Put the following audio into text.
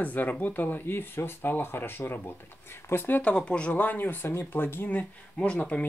Заработало, и все стало хорошо работать. После этого, по желанию, сами плагины можно поменять.